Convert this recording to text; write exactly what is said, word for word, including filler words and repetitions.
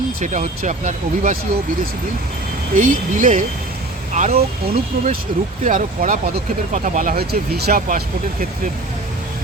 সেটা হচ্ছে আপনার অভিবাসী ও বিদেশি বিল। এই বিলে আরও অনুপ্রবেশ রুখতে আরও কড়া পদক্ষেপের কথা বলা হয়েছে। ভিসা, পাসপোর্টের ক্ষেত্রে।